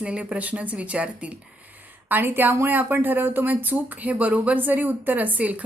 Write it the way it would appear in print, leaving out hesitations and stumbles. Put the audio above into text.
असलेले प्रश्नच विचारतील आणि त्यामुळे आपण ठरवतो, म्हणजे चूक हे बरोबर जरी उत्तर असेल.